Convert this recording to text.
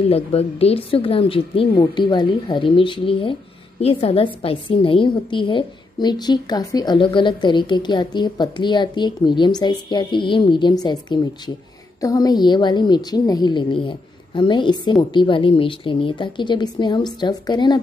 लगभग 150 ग्राम जितनी मोटी वाली हरी मिर्च ली है। ये ज़्यादा स्पाइसी नहीं होती है। मिर्ची काफ़ी अलग अलग तरीके की आती है, पतली आती है, एक मीडियम साइज़ की आती है। ये मीडियम साइज़ की मिर्ची है, तो हमें ये वाली मिर्ची नहीं लेनी है, हमें इससे मोटी वाली मिर्च लेनी है, ताकि जब इसमें हम स्टफ़ करें ना।